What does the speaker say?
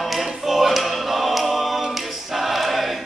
And for the longest time.